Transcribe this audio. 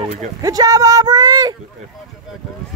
Good job, Aubrey!